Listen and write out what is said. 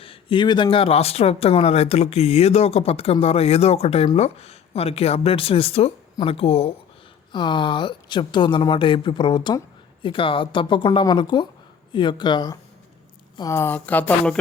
ఈ విధంగా రాష్ట్ర వ్యాప్తంగా ఉన్న రైతులకు ఏదో ఒక పథకం ద్వారా ఏదో ఒక టైంలో వారికి అప్డేట్స్ని ఇస్తూ మనకు చెప్తూ ఉందన్నమాట ఏపీ ప్రభుత్వం. ఇక తప్పకుండా మనకు ఈ యొక్క ఖాతాల్లోకి.